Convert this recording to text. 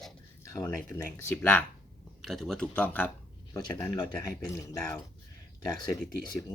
เข้าในตำแหน่ง 10 ล่าง ก็ถือว่าถูกต้องครับ เพราะฉะนั้นเราจะให้เป็น 1 ดาว จากสถิติ 10